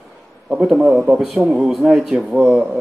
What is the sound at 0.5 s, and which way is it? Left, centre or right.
Speech, centre.